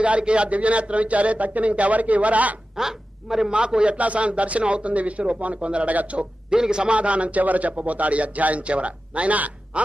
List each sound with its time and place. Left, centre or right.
0.0 s a man's voice: right
2.7 s a woman's voice: centre
3.5 s a man's voice: right